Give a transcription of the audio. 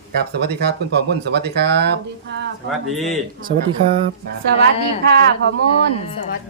ครับสวัสดีครับคุณพ่อมุ่นสวัสดีครับ สวัสดีค่ะ สวัสดี สวัสดีครับ สวัสดีค่ะพ่อมุ่น สวัส